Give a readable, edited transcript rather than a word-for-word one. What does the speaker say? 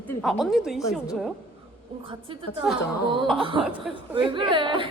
아, 언니도 이 시험 쳐요? 우리 같이 듣잖아. 왜 그래?